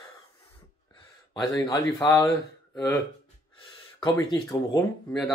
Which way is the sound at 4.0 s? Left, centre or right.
Centre.